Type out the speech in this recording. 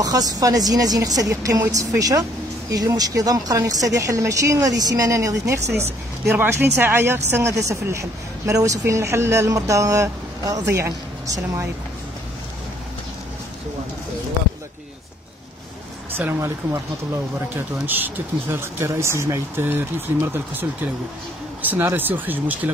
Waxxa ṣeffan azyen azyen, ixeṣṣ ad yeqqim wa yettṣeffi ca. Ij lmuckil d ameqqran ixeṣṣ ad iḥell, maci di simana niɣ di tnayen, ixeṣṣ di 24 saɛa ya ixeṣṣ ad as-afen lḥell. Mara wa s-ufin lḥell, lmerḍa ḍiɛen. السلام عليكم. السلام عليكم ورحمة الله وبركاته. Necc ketmettel x رئيس جمعية الريف لمرضى الكسور الكلوي. Xseɣ nhar-a ad ssiwreɣ x ij lmuckila.